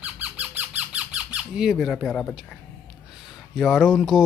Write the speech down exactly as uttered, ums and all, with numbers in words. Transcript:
ये मेरा प्यारा बच्चा है यार। उनको।